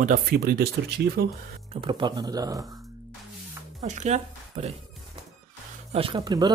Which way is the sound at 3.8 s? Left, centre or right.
Right.